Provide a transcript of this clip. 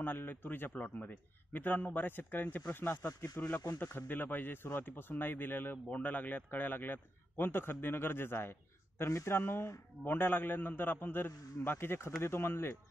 आलेलो आहे तुरीच्या प्लॉटमध्ये. मित्रांनो, बऱ्याच शेतकऱ्यांचे प्रश्न असतात की तुरीला कोणतं खत दिलं पाहिजे, सुरुवातीपासून नाही दिलेलं, बोंड्या लागल्यात, कळ्या लागल्यात, कोणतं खत देणं गरजेचं आहे. तर मित्रांनो, बोंड्या लागल्यानंतर आपण जर बाकीचे खतं देतो म्हणले.